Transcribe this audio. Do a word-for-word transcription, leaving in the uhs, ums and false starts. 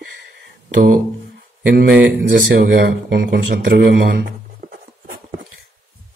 तो इनमें जैसे हो गया कौन कौन सा द्रव्यमान।